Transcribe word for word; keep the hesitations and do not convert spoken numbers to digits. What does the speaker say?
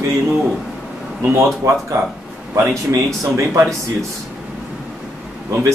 Aí no, no modo quatro K. Aparentemente são bem parecidos. Vamos ver.